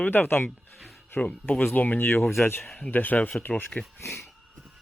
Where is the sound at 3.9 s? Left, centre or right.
Left.